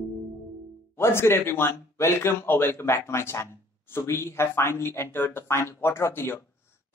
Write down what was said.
What's good everyone? Welcome or welcome back to my channel. So we have finally entered the final quarter of the year.